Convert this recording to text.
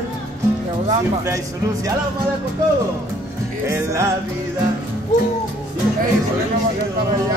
Siempre hay solución. Ya la vamos a dar con todo. En la vida. Ey, ¿por qué no vamos a cantar allá?